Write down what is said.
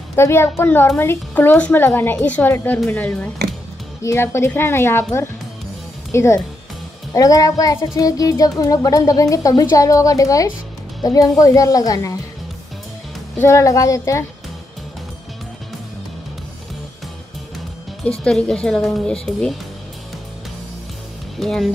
तभी आपको normally close में लगाना है, इस वाले टर्मिनल में, ये आपको दिख रहा है ना यहाँ पर, इधर। और अगर आपको ऐसा चाहिए कि जब हम लोग बटन दबाएंगे तभी चालू होगा डिवाइस, तभी हमको इधर लगाना है। तो थोड़ा लगा देते हैं, इस तरीके से लगाएंगे इसे भी, ये अंदर।